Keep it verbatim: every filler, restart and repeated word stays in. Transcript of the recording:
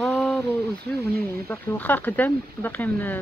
وزويونين، يعني باقي واخا قدام باقيين.